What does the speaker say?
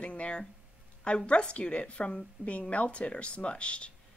There. I rescued it from being melted or smushed.